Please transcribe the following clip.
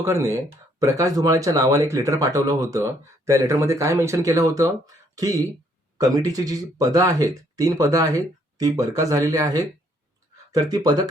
ने प्रकाश धुमाळच्या नावाने एक लेटर पाठवलं होतं. त्या लेटरमध्ये काय मेन्शन केलं होतं की कमिटीची जी पदं आहेत, तीन पदं आहेत, ती बरखास्त झालेली आहेत. तर ती पदं.